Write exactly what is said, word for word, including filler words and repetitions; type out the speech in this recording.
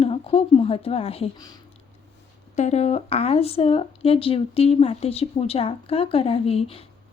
खूप महत्त्व आहे. तर आज या जिवती मातेची पूजा का करावी?